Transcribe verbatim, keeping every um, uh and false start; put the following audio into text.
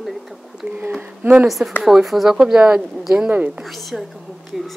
Bitakurimo. None se Fofo, wifuza ko byagenda bite? Oya, reka nkubwire.